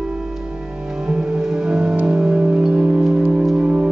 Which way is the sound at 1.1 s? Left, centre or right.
Centre.